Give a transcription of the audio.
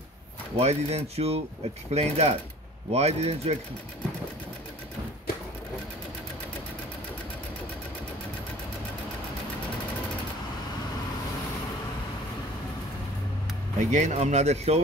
Why didn't you explain that? Why didn't you explain? Again, I'm not a sewer.